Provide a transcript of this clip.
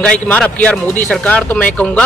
महंगाई की मार, अब की यार मोदी सरकार, तो मैं कहूंगा।